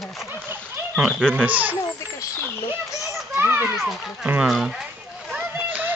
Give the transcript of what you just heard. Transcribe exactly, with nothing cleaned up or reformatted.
Oh my goodness. No, because she looks. Ruben is not looking. Uh.